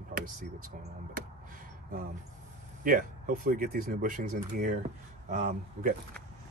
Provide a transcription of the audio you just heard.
Probably see what's going on, but yeah, hopefully get these new bushings in here. We've got